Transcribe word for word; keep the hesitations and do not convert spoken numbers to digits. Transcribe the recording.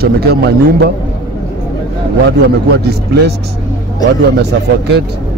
Wamechomekewa manyumba, watu wamekuwa displaced, watu wamesuffocate.